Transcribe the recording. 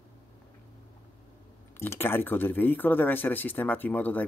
Il carico del veicolo deve essere sistemato in modo da